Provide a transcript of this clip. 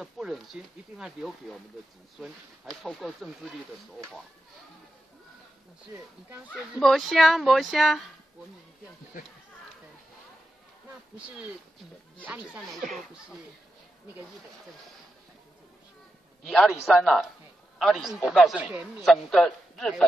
不忍心，一定要留给我们的子孙，还透过政治力的手法。老师，你刚刚说无声，无声。国民政府，那不是以阿里山来说，不是那个日本政府55%。以阿里山啊，我告诉你，整个日本。